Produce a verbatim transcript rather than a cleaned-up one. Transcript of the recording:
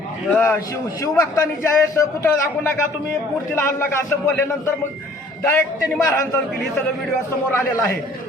अ, शिव शिवभक्तांनी ज्यावेळेस पुतळा दाखवू नका, तुम्ही मूर्तीला हालू नका असं बोलल्यानंतर मग डायरेक्ट त्यांनी मारहाण चालू केली. हे सगळं व्हिडिओ समोर आलेला आहे.